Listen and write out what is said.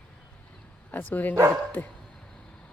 ആ സൂര്യന്റെ അടുത്ത്.